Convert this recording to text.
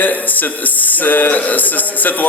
Ситуацію.